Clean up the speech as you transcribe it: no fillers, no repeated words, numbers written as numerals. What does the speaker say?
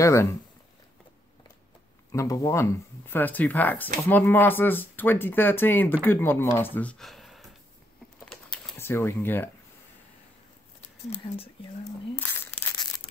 Go then. Number one. First two packs of Modern Masters 2013. The good Modern Masters. Let's see what we can get. My hands are yellow on here.